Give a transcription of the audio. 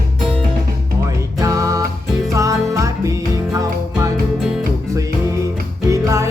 คอยจากอีสานหลายปีเข้ามาอยู่กรุงศรีวิไล